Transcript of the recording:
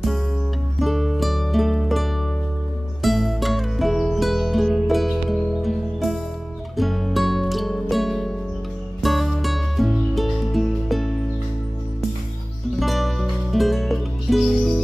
(no speech)